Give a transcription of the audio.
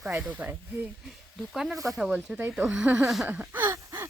ঢোকায় ঢোকায় ঢুকানোর কথা বলছো, তাই তো?